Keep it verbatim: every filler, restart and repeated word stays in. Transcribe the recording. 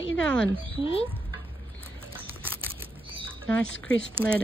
You darling. Hmm? Nice crisp letter.